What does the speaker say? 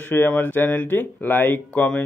আমার চ্যানেলটি like, comment.